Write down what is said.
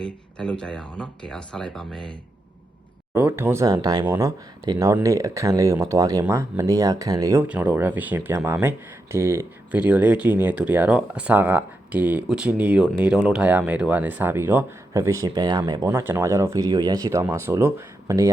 လိုက်လုပ်ကြရအောင်နော်။ကဲအားစလိုက်ပါမယ်။တို့ထုံးစံအတိုင်းပေါ့နော်ဒီနောက်နေ့အခန်းလေးကိုမသွားခင်မှာမနေ့ကအခန်းလေးကိုကျွန်တော်တို့ revision ပြန်ပါမယ်။ဒီဗီဒီယိုလေးကိုကြည့်နေတဲ့သူတွေကတော့အစကဒီဥချီနီတို့နေတုံးလောက်ထားရမယ်တို့ကနေစပြီးတော့ revision ပြန်ရမယ်ပေါ့နော်ကျွန်တော်ကကျတော့ဗီဒီယိုရမ်းရှိသွားမှာဆိုလို့မနေ့